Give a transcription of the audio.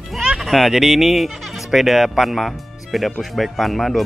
Nah, jadi ini sepeda Panma, sepeda pushbike Panma